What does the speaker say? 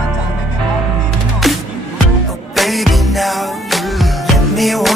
Oh baby, now let me.